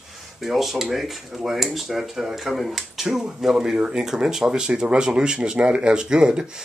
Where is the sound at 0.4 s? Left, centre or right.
Centre.